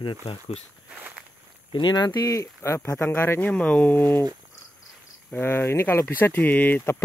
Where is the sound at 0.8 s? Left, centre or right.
Centre.